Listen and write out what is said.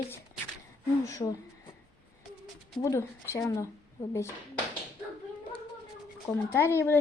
Ну що, буду все одно робити. Коментарі буду.